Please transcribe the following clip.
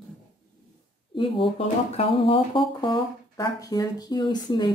E vou colocar um rococó daquele que eu ensinei.